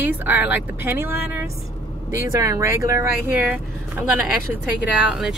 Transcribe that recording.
These are like the pantyliners. These are in regular right here. I'm gonna actually take it out and let